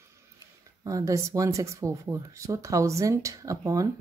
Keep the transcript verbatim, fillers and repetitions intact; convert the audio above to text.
Uh, this one six four four. So thousand upon.